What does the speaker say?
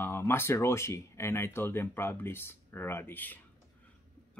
Master Roshi, and I told them probably it's radish.